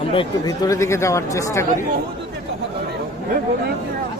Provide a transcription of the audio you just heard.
আমরা একটু ভিতরের দিকে যাওয়ার চেষ্টা করি।